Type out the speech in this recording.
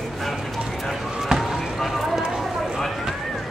Intentar de combinar con un largo disparo.